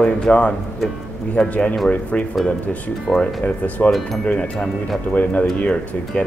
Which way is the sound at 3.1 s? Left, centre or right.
Centre.